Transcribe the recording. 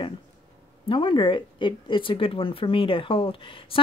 No wonder it's a good one for me to hold.